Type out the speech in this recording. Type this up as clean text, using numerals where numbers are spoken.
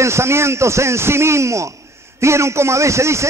Pensamientos en sí mismo. ¿Vieron cómo a veces dice?